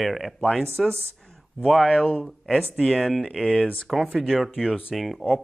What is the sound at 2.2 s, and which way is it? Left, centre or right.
Speech, centre.